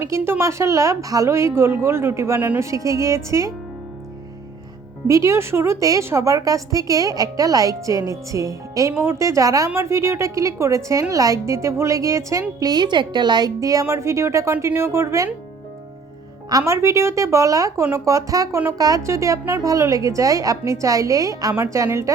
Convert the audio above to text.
আমি কিন্তু মাশাআল্লাহ ভালোই গোল গোল রুটি বানানো শিখে গিয়েছি। ভিডিও শুরুতে সবার কাছ থেকে একটা লাইক চেয়ে নিচ্ছি। এই মুহূর্তে যারা আমার ভিডিওটা ক্লিক করেছেন, লাইক দিতে ভুলে গিয়েছেন, প্লিজ একটা লাইক দিয়ে আমার ভিডিওটা কন্টিনিউ করবেন। আমার ভিডিওতে বলা কোনো কথা, কোনো কাজ যদি আপনার ভালো লেগে যায়, আপনি চাইলেই আমার চ্যানেলটা